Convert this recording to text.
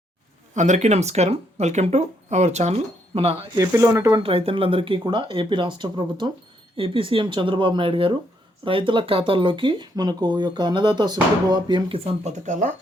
అందరికీ నమస్కారం. Welcome to our channel. మన ఏపీలో ఉన్నటువంటి రైతులందరికీ కూడా ఏపీ రాష్ట్ర ప్రభుత్వం, ఏపీ సీఎం చంద్రబాబు నాయుడు గారు రైతుల ఖాతాల్లోకి మనకు ఈ యొక్క అన్నదాత సుఖీభవ, పిఎం కిసాన్ పథకాల.